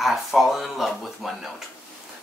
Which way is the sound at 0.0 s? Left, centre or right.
Centre.